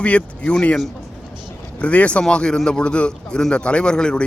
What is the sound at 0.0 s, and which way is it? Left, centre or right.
Speech, left.